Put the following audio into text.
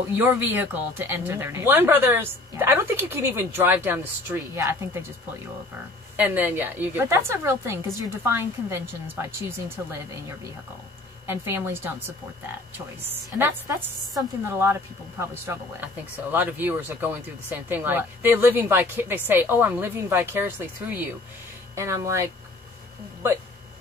Your vehicle to enter their neighborhood. One brother's, I don't think you can even drive down the street. Yeah, I think they just pull you over. And then, yeah, you get. But that's a real thing, because you're defying conventions by choosing to live in your vehicle. And families don't support that choice. And that's something that a lot of people probably struggle with. I think so. A lot of viewers are going through the same thing. Like, they say, oh, I'm living vicariously through you. And I'm like, but